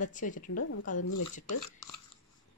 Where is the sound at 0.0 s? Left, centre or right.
Left.